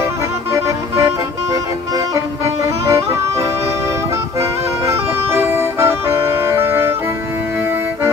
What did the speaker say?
(no speech)